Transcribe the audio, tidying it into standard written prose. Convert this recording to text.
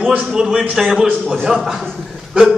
Wurstbrot, wo ich bestell ein Wurstbrot, ja? Gut.